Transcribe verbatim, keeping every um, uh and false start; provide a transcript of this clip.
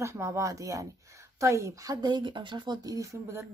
مع بعض يعني. طيب حد هيجي، أنا مش عارفه اودي ايدي فين بجد.